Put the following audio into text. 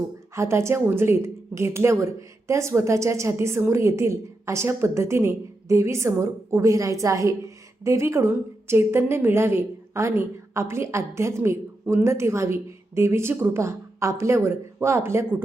हाताच्या ओंजळीत घेतल्यावर त्या स्वतःच्या छातीसमोर येतील अशा पद्धतीने देवीसमोर उभे राहायचं आहे. देवीकडून चैतन्य मिळावे आणि आपली आध्यात्मिक उन्नती व्हावी, देवीची कृपा आपल्यावर व आपल्या कुटुंबावर.